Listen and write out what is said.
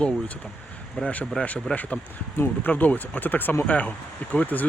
Там, бреше, бреше, бреше, там, ну, виправдовується. Оце так само его. І коли ти з